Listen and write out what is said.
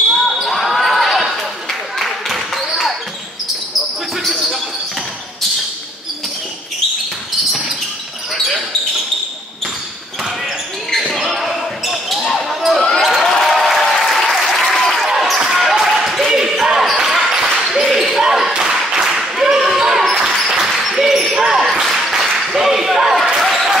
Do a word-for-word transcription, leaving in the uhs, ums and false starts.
Right there.